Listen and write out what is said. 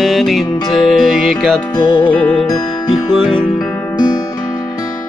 Inte gick att få i sjön.